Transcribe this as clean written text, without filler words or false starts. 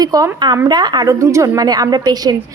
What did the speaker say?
কম, আমরা আরও দুজন, মানে আমরা পেশেন্ট।